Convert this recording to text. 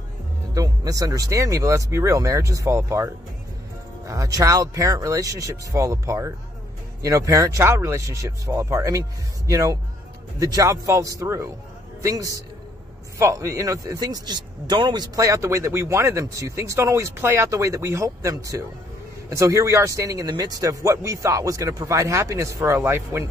Don't misunderstand me, but let's be real. Marriages fall apart. Child-parent relationships fall apart. Parent-child relationships fall apart. I mean, the job falls through. Things fall, things just don't always play out the way that we wanted them to. Things don't always play out the way that we hoped them to. And so here we are standing in the midst of what we thought was going to provide happiness for our life when